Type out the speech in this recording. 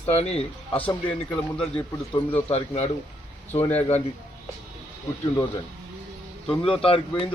అని అసెంబ్లీ ఎన్నికల ముందర చెప్పుడు 9వ తారీఖు నాడు సోనియా గాంధీ పుట్టినరోజు అని. 9వ తారీఖు పోయింది.